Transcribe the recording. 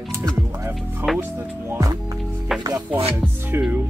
Two. I have the post, that's one. Got the F1, it's two.